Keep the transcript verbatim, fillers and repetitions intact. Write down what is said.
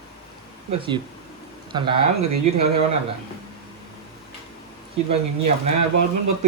ก็สิ หั้นล่ะมันก็สิอยู่แถวแถวนั้นล่ะ คิดว่าเงียบเงียบนะบ่มันบ่